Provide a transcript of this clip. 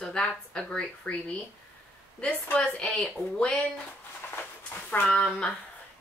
So that's a great freebie. This was a win from